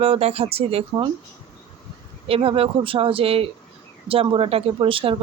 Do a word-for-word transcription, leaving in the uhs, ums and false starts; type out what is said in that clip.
দেখাচ্ছি, দেখুন এভাবেও খুব সহজেই জাম্বুরাটাকে পরিষ্কার।